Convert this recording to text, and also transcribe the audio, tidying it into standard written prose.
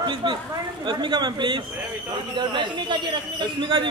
Please please Rashmika ma'am please. Rashmika ji, Rashmika ji.